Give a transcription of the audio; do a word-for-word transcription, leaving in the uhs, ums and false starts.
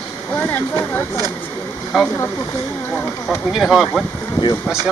Wale ambao Wengine hawapo eh? Ndio. Basi.